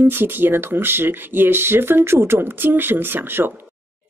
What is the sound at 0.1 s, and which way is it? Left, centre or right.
Speech, right.